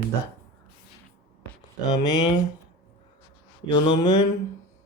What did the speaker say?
된다. 그 다음에 요 놈은